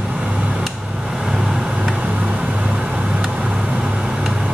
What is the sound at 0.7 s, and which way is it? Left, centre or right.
Vehicle, centre.